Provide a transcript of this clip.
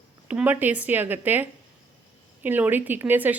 ತುಂಬ ಟೇಸ್ಟಿ ಆಗುತ್ತೆ. ಇಲ್ಲಿ ನೋಡಿ, ಥಿಕ್ನೆಸ್.